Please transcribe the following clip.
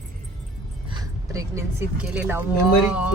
प्रेग्नेन्सीत केलेला. Memory.